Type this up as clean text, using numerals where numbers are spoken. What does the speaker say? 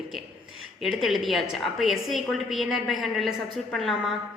இருக்கேன். எடுத்து எழுதியாச்சு. அப்போ S equal to PNR by 100ல substitute பண்ணலாமா?